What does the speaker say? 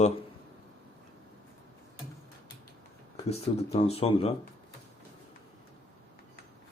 Kıstırdıktan sonra.